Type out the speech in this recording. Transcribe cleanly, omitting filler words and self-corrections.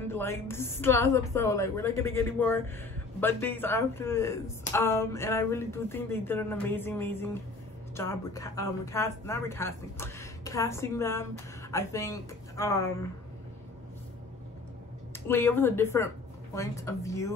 Like, this is the last episode. Like, we're not gonna get any more Buddies after this. And I really do think they did an amazing, amazing job casting them. I think like, it was a different point of view.